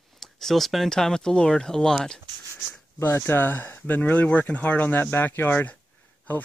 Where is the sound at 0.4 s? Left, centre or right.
Centre.